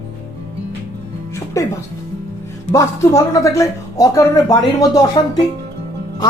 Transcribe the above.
সবটাই বাস্তু। বাস্তু ভালো না থাকলে অকারণে বাড়ির মধ্যে অশান্তি।